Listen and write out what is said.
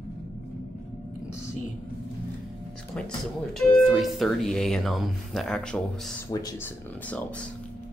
You can see it's quite similar to a 330A and the actual switches themselves.